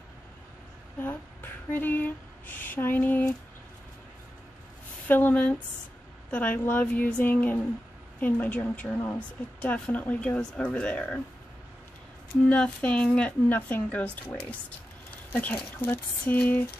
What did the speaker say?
That pretty shiny filaments that I love using in my junk journals. It definitely goes over there. Nothing goes to waste. Okay, let's see.